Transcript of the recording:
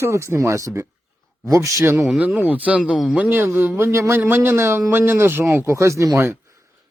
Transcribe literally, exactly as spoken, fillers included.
Чоловік знімає собі. Вообще, ну, не, ну, це ну, мені, мені, мені, мені, не, мені не жалко, хай знімає.